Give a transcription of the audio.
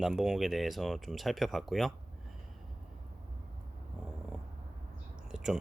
남봉옥에 대해서 좀 살펴봤고요. 좀.